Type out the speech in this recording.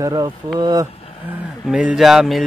तरफ, मिल जा मिल।